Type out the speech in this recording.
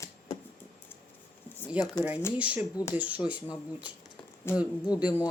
Як і раніше, буде щось, мабуть, ми будемо.